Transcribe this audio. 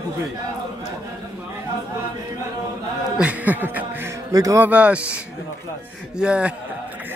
Le grand boss. Yeah.